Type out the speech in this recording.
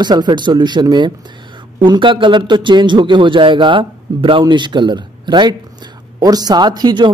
Sulphate solution में, उनका colour तो चेंज होके हो जाएगा brownish colour, right. और साथ ही जो।